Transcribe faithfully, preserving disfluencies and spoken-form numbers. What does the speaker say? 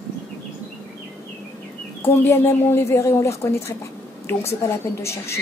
Combien même on les verrait, on les reconnaîtrait pas. Donc c'est pas la peine de chercher.